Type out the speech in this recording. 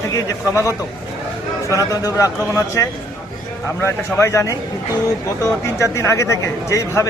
থেকে যে ক্রমাগত সনাতনীদের উপর আক্রমণ হচ্ছে, আমরা এটা সবাই জানি, কিন্তু গত 3-4 দিন আগে থেকে যেইভাবে।